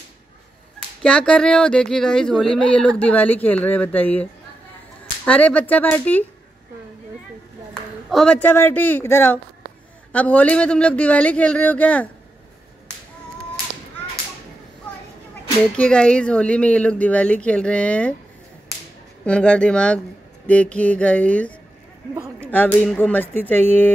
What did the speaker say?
क्या कर रहे हो? देखिए गाइस, होली में ये लोग दिवाली खेल रहे हैं, बताइए। अरे बच्चा पार्टी, ओ बच्चा पार्टी इधर आओ। अब होली में तुम लोग दिवाली खेल रहे हो क्या? देखिए गाइस, होली में ये लोग दिवाली खेल रहे हैं। उनका दिमाग देखिए गाइस, अब इनको मस्ती चाहिए।